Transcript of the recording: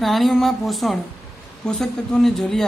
પ્રાણીઓમાં પોષણ, પોષક તત્વોની જરૂરિયાત.